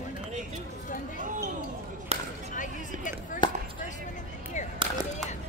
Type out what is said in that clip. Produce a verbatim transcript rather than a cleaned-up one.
Nine eight two. Sunday. I usually get the first, first one in the year, eight A M.